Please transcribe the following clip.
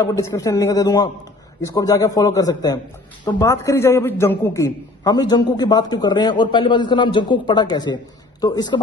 आपको description link दे दूंगा, इसको आप जाकर फॉलो कर सकते हैं। तो बात करी जाए अभी जंगकुक की, हम इस जंगकुक की बात क्यों कर रहे हैं और पहली बात इसका नाम जंगकुक पड़ा कैसे, तो इसके।